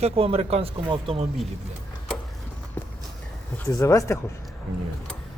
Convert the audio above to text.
Як у американському автомобілі, блядь. Ти завести хочеш? Ні.